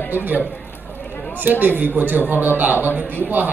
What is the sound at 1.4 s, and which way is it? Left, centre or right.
A man's voice, right.